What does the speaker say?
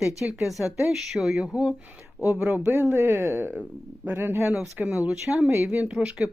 Тільки за те, що його обробили рентгеновськими лучами, і він трошки.